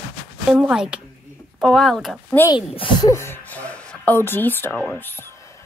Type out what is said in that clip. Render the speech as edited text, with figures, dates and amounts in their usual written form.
In like a while ago. In the 80s. OG Star Wars.